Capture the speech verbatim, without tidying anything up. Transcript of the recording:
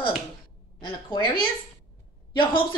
An Aquarius? Your hopes